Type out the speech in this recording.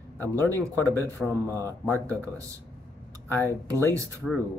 I'm learning quite a bit from Mark Douglas. I blazed through.